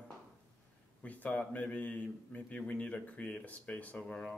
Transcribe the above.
We thought maybe we need to create a space of our own.